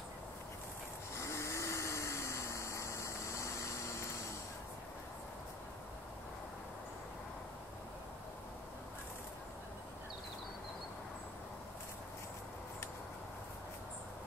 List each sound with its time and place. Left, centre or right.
1.1 s vehicle: left